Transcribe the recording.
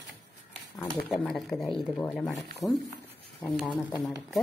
ആദ്യത്തെ മടക്ക് ഇതുപോലെ മടക്കും, രണ്ടാമത്തെ മടക്ക്.